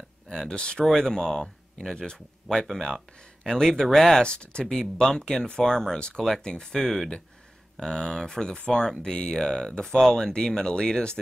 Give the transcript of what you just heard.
And destroy them all, you know, just wipe them out. And leave the rest to be bumpkin farmers collecting food for the fallen demon elitists.